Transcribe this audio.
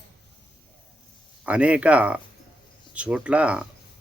అనేక చోట్ల.